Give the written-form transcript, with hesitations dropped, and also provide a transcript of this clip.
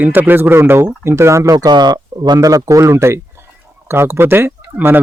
ఇంత ప్లేస్ కూడా ఉండవు. ఇంత దాంట్లో ఒక వందల కోళ్ళు ఉంటాయి. కాకపోతే మన.